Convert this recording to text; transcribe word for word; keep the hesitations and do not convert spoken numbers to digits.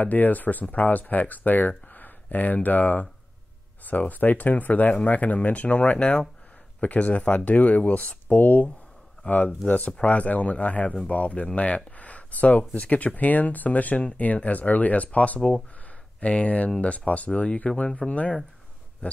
Ideas for some prize packs there, and uh, so stay tuned for that. I'm not gonna mention them right now because if I do, it will spoil uh, the surprise element I have involved in that. So just get your pin submission in as early as possible, and there's a possibility you could win from there.